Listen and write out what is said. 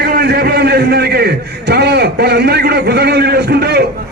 జయప్రదం చేసిన దానికి చాలా వాళ్ళందరికీ కూడా కృతజ్ఞతలు చేసుకుంటూ.